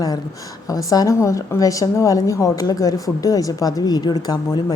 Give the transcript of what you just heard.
അവസാനം വിശന്ന് വലഞ്ഞ് ഹോട്ടലിൽ കയറി ഫുഡ് കഴിച്ചപ്പോൾ അത് വീഡിയോ എടുക്കാൻ പോലും.